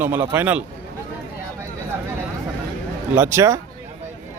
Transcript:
మళ్ళీ ఫైనల్ 1,00,000.